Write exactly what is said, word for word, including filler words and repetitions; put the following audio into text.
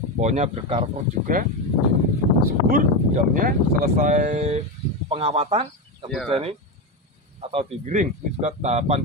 Pohonnya berkarakter juga, subur daunnya, selesai pengawatan Iya, ini atau digiring. Ini juga tahapan.